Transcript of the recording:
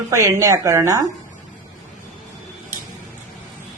ಸ್ವಲ್ಪ ಎಣ್ಣೆ ಹಾಕೊಳ್ಳೋಣ.